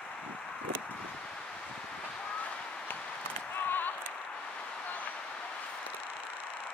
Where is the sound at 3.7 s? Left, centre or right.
Left.